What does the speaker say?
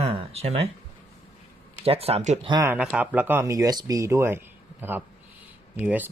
ใช่ไหมแจ็ค3.5 นะครับ แล้วก็มี USB ด้วยนะครับ มี USB